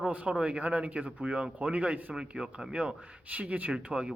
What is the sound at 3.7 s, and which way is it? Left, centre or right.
Speech, right.